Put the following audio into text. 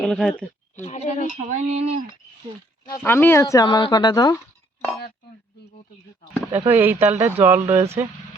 খাইতে। সবাই নিয়ে নিয়ে। আমি আছে, আমার কটা দাও। দেখো এই তালটা জল রয়েছে।